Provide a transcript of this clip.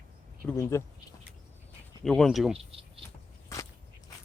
그리고 이제 요건 지금.